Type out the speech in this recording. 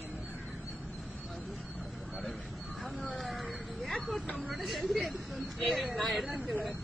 அவங்க ஏர்போர்ட்ல உங்களோட செல்ஃபி எடுத்துட்டு வந்து நான் எடுத்துக்கிறேன்.